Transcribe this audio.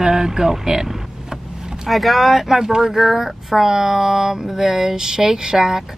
go in. I got my burger from the Shake Shack.